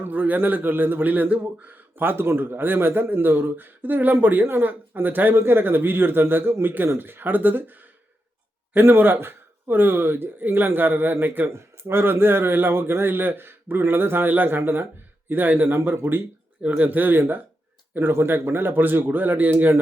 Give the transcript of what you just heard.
ஜன்னலுக்குள்ளேருந்து வெளியிலேருந்து பார்த்து கொண்டிருக்கு. அதே மாதிரி தான் இந்த ஒரு இது இளம்பொடியன். ஆனால் அந்த டைமுக்கு எனக்கு அந்த வீடியோ எடுத்து தந்ததுக்கு மிக்க நன்றி. அடுத்தது என்ன ஒரு ஆள் ஒரு இங்கிலாந்துக்காரரை நினைக்கிறேன். அவர் வந்து அவர் எல்லாம் ஓகேனா இல்லை இப்படி நடந்தால் தான் எல்லாம் கண்டனா, இதான் இந்த நம்பர் புடி, எனக்கு தேவையண்டா என்னோட கான்டாக்ட் பண்ண, இல்லை பொலிசுக்கு கொடு, இல்லாட்டி எங்கே.